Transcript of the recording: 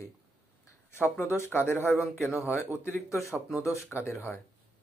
স্বপ্নদোষ কাদের হয় এবং কেন হয়? অতিরিক্ত স্বপ্নদোষ কাদের হয়?